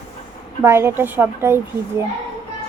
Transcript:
বাইরেটা সবটাই ভিজে।